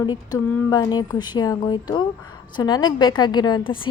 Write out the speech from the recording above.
ನೋಡಿ ತುಂಬಾ ಖುಷಿ ಆಗೋಯಿತು. ಸೊ ನನಗೆ ಬೇಕಾಗಿರುವಂಥ.